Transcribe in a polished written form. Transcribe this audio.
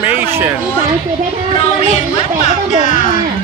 Information. 30ให้ท่า โรงเรียนวัดปากด่าน